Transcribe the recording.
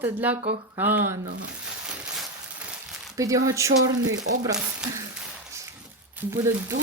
Для коханого. Під його чорний образ буде дуже.